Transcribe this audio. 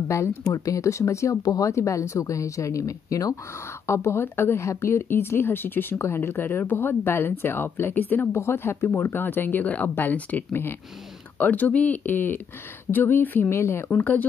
Balance mode पे हैं तो समझिए आप बहुत ही बैलेंस हो गए हैं जर्नी में, आप बहुत अगर हैप्पीली और ईजिली हर सिचुएशन को हैंडल कर रहे हैं और बहुत बैलेंस है आप, लाइक इस दिन आप बहुत हैप्पी मोड पे आ जाएंगे अगर आप बैलेंस स्टेट में हैं। और जो भी फीमेल है उनका जो